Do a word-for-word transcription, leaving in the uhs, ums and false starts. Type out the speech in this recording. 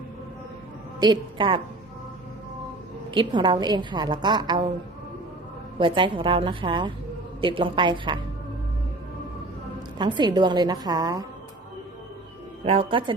ติดกับ กิ๊บของเรานี่เองค่ะ แล้วก็เอา หัวใจของเรานะคะ ติดลงไปค่ะ ทั้งสี่ดวงเลยนะคะ เราก็จะ